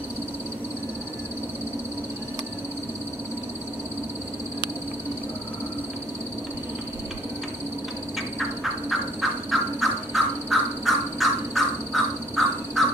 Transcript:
(no speech)